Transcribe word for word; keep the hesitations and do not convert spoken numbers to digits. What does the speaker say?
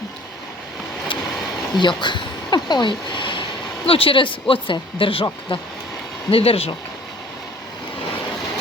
Як? Ой. Ну, через оце держак, да. Не держак.